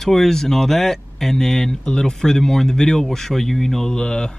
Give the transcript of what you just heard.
Toys and all that. And then a little further more in the video, we'll show you, you know, the